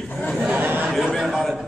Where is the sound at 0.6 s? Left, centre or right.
Right.